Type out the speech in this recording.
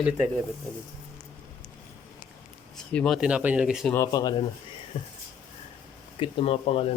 Ulit, ulit, ulit. So, yung mga tinapay nila guys, may mga pangalan na. Cute na mga pangalan.